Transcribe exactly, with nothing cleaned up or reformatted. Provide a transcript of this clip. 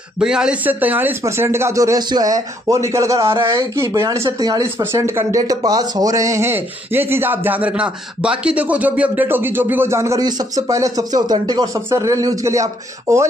बयालीस से तैंतालीस परसेंट का जो रेशियो है वो निकल कर आ रहा है कि बयालीस से तैंतालीस percent candidate pass हो रहे हैं। ये चीज आप ध्यान रखना। बाकी देखो जो भी अपडेट होगी, जो भी कोई जानकारी होगी, सबसे पहले सबसे ऑथेंटिक और सबसे रियल न्यूज के लिए आप ऑल।